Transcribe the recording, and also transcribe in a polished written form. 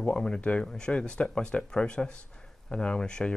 What I'm going to do, I'm going to show you the step-by-step process, and then I'm going to show you